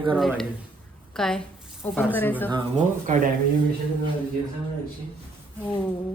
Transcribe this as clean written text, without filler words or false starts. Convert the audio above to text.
करावं लागेल. काय ओपन करायचं? हा, मग काय डॅमेज? हो.